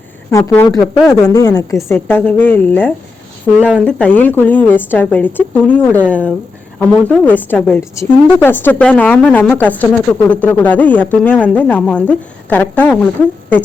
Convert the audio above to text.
நான் போடுறப்ப அது வந்து எனக்கு செட் ஆகவே இல்லை. ஃபுல்லாக வந்து தையல் கூலியும் வேஸ்ட்டாக போயிடுச்சு, துணியோட அமௌண்ட்டும் வேஸ்ட்டாக போயிடுச்சு. இந்த கஷ்டத்தை நாம் நம்ம கஸ்டமருக்கு கொடுத்துடக்கூடாது. எப்பயுமே வந்து நாம் வந்து கரெக்டாக அவங்களுக்கு.